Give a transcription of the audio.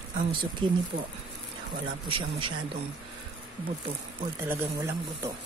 Ang zucchini po, wala po siyang masyadong buto or talagang walang buto.